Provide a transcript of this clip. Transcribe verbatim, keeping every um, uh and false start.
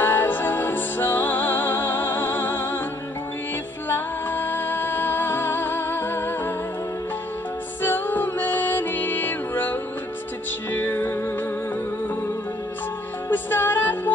Rising sun, we fly. So many roads to choose. We start at